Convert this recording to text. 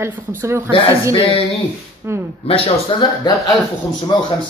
1550 ده جنيه. اسباني. ماشي يا استاذه، ده ب 1550.